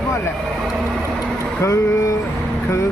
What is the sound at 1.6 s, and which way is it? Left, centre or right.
Speech, left.